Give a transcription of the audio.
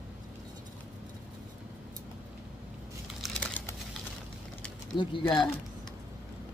Look, you guys.